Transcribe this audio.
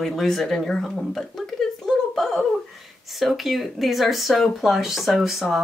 Lose it in your home, but look at his little bow. So cute. These are so plush, so soft.